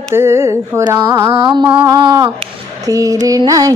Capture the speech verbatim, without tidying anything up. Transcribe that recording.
हो रामा, थीर नहीं।